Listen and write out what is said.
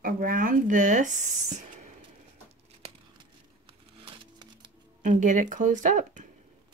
Around this and get it closed up.